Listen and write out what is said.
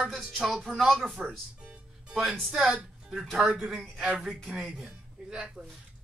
Targets child pornographers. But instead, they're targeting every Canadian. Exactly.